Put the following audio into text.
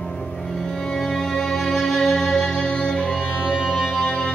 (no speech)